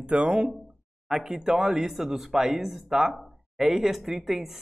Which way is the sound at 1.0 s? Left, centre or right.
Centre.